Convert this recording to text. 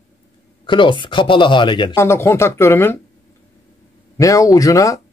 Close, kapalı hale gelir. Şu anda kontaktörümün NO ucuna.